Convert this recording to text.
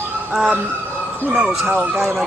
Who knows how a guy like